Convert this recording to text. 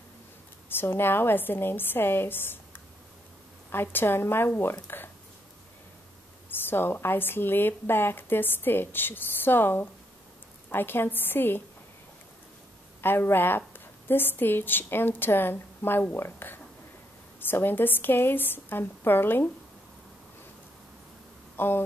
So now, as the name says, I turn my work. So I slip back the stitch so I can see. I wrap the stitch and turn my work. So in this case, I'm purling on.